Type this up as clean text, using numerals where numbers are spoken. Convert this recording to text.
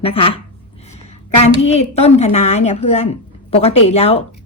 นะคะ การที่ต้นคะน้าเนี่ยเพื่อนปกติแล้ว